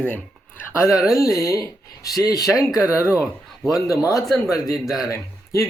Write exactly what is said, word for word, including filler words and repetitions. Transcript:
ಅದರಲ್ಲಿ ಶ್ರೀ ಶಂಕರರು ಒಂದು ಮಾತನ್ನು ಬರೆದಿದ್ದಾರೆ.